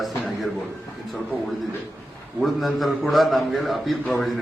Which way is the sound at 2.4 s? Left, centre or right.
Centre.